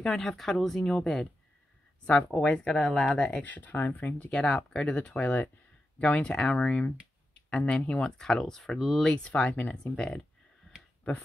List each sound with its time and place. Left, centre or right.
0.0 s speech: centre
9.0 s speech: centre